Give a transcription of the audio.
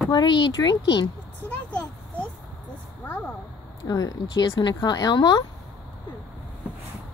What are you drinking? Should I get this bubble? Oh, Gia's gonna call Elmo?